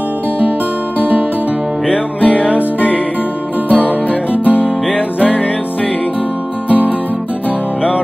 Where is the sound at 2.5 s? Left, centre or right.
Left.